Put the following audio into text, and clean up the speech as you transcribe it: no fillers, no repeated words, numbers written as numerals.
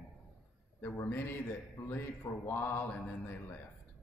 There were many that believed for a while and then they left.